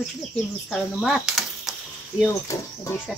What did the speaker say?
Eu tive que buscar lá no mato. Eu deixo.